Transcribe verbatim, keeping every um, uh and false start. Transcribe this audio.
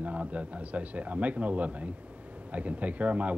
Now that, as I say, I'm making a living. I can take care of my